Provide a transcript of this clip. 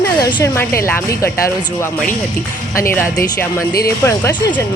દર્શન માટે લાંબી કતારો જોવા મળી હતી અને રાધેશ્યામ મંદિરે પણ કૃષ્ણ જન્મ.